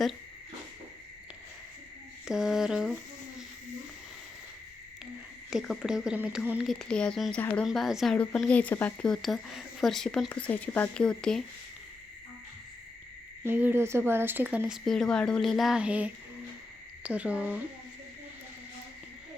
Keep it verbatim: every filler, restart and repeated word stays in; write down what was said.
तर ते कपडे वगैरे मी धुवून घेतले. अजून झाडून बा झाडू पण घ्यायचं बाकी होतं, फरशी पण पुसायची बाकी होती. मी व्हिडिओचं बऱ्याच ठिकाणी स्पीड वाढवलेला आहे. तर.